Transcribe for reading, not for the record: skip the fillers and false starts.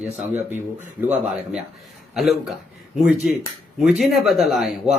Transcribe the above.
ဆောင်ရွက်ပေးဖို့လိုအပ်ပါတယ်ခင်ဗျ။အလုပ်ကငွေကြေးနဲ့ပတ်သက်လာရင်ဝါ။